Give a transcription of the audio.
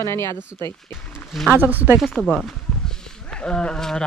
नानी आज सुताइ, आजको सुताइ कस्तो भयो?